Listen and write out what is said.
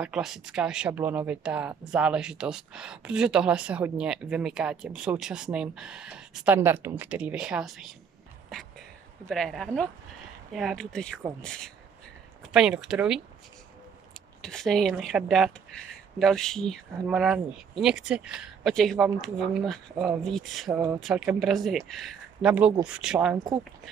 Klasická šablonovitá záležitost, protože tohle se hodně vymyká těm současným standardům, který vycházejí. Tak, dobré ráno, já jdu teď konc k paní doktorovi. Jdu si nechat dát další hormonální injekci. O těch vám povím víc celkem brzy na blogu v článku.